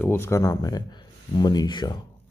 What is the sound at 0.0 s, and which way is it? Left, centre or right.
Speech, centre.